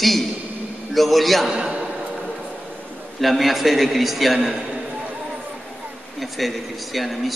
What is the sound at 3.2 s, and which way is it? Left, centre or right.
A man's voice, centre.